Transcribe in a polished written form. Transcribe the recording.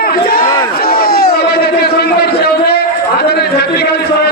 समाजाचे संघर्ष होते आदरणीय झेपी.